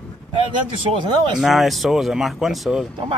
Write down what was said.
É Leandro de Souza, não? É Não, é Souza, Marconi Souza. Então,